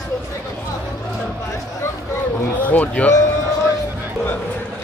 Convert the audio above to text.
คนโคตรเยอะ